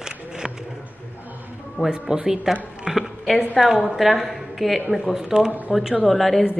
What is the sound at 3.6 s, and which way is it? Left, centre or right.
A woman's voice, centre.